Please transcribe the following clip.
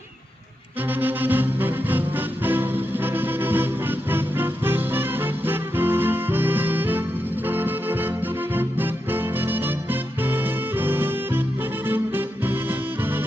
(no speech)